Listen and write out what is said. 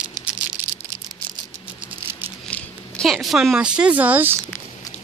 Can't find my scissors.